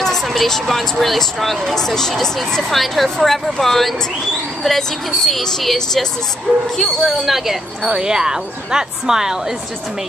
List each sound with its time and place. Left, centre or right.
0.0 s speech: centre
6.5 s speech: centre
6.8 s speech: centre